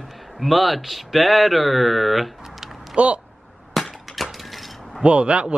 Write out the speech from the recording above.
Much better. Oh! Well, that